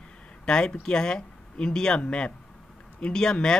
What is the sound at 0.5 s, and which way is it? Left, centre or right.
Speech, centre.